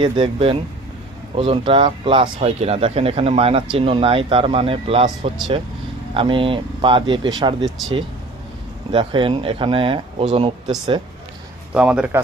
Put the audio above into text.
দেখবেন ওজনটা প্লাস হয় কিনা। দেখেন এখানে মাইনাস চিহ্ন নাই, তার মানে প্লাস হচ্ছে। আমি পা দিয়ে প্রেশার দিচ্ছি, দেখেন এখানে ওজন উঠতেছে। তো আমাদের কাছে।